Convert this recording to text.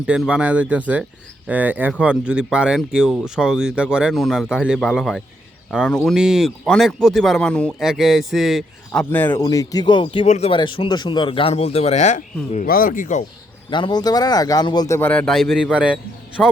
Ten বানায় যাইতেছে। এখন যদি পারেন কেউ সহযোগিতা করেন ওনার, তাহলে ভালো হয়। কারণ উনি অনেক প্রতিভার মানুষ, একে এসে আপনার উনি কি বলতে পারে, সুন্দর সুন্দর গান বলতে পারে। হ্যাঁ বাদল কি কও, গান বলতে পারে না? গান বলতে পারে, ড্রাইভারি পারে, সব।